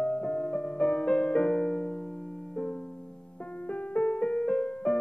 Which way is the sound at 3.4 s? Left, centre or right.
Left.